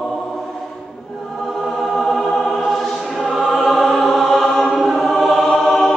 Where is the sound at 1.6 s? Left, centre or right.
Centre.